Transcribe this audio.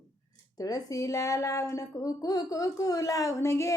तुळशीला लावून कुकू कुकू लावून घे.